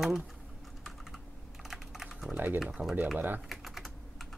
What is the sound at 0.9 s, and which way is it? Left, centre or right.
Typing, centre.